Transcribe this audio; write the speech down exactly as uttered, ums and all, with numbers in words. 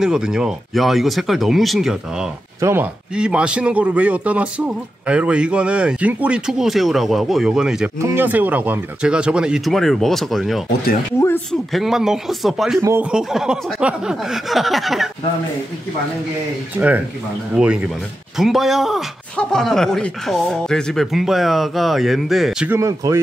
힘들거든요. 야, 이거 색깔 너무 신기하다. 잠깐만, 이 맛있는 거를 왜 여기다 놨어? 자, 여러분 이거는 긴꼬리 투구새우라고 하고 요거는 이제 풍년새우라고 합니다. 제가 저번에 이 두 마리를 먹었었거든요. 어때요? 조회수 백만 넘었어. 빨리 먹어. 그 다음에 인기 많은 게 이 친구 네. 인기 많아요. 뭐 인기 많아요? 분바야! 사바나 모니터. 제 집에 분바야가 얘인데 지금은 거의